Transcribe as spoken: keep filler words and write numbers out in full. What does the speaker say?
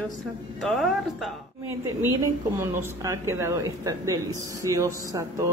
Torta. Miren cómo nos ha quedado esta deliciosa torta.